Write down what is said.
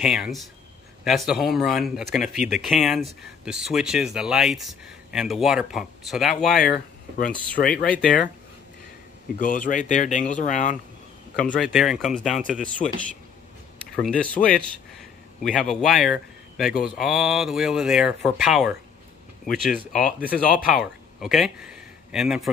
Cans. That's the home run. That's gonna feed the cans, the switches, the lights, and the water pump. So that wire runs straight right there, goes right there, dangles around, comes right there, and comes down to the switch. From this switch, we have a wire that goes all the way over there for power, which is all, this is all power, okay? And then from